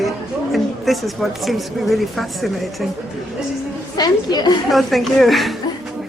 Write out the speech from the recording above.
And this is what seems to be really fascinating. Thank you. Oh, thank you.